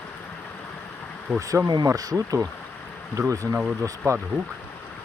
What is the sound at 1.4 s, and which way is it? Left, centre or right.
Speech, right.